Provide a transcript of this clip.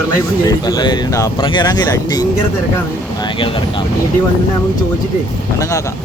സ്ലീപ്പറിൽ കയറിയിട്ടുണ്ട്. അപ്പുറം കയറാൻ കഴിയില്ല, അടി. ഭയങ്കര തിരക്കാണ്. ഭയങ്കര തിരക്കാണ്. TT വന്നിട്ട് നമുക്ക് ചോദിച്ചിട്ടേ. വെള്ളം കാക്കാം.